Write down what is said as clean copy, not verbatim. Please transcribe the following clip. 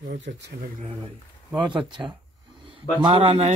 बहुत अच्छा लग रहा है भाई, बहुत अच्छा। हमारा।